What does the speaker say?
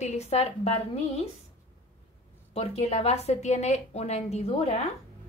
Utilizar barniz porque la base tiene una hendidura.